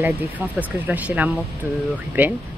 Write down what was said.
La Défense parce que je dois acheter la montre de Ruben.